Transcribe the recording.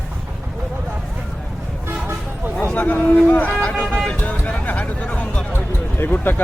এই গুড়টা।